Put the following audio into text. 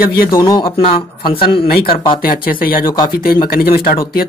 जब ये दोनों अपना फंक्शन नहीं कर पाते हैं अच्छे से, या जो काफ़ी तेज मैकेनिज्म स्टार्ट होती है।